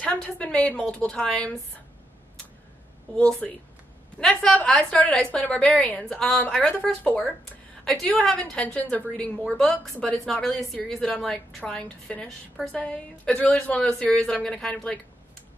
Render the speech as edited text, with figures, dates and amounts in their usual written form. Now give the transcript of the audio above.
Attempt has been made multiple times. We'll see. Next up, I started Ice Planet Barbarians. I read the first four. I do have intentions of reading more books, but it's not really a series that I'm like trying to finish per se. It's really just one of those series that I'm gonna kind of like